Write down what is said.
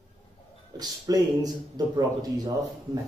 Explains the properties of matter.